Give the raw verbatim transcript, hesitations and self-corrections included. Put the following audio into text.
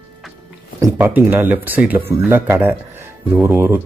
இது பார்த்தீங்கன்னா லெஃப்ட் சைடில் ஃபுல்லாக கடை. இது ஒரு ஒரு.